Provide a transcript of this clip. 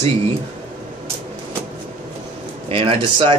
Z, and I decide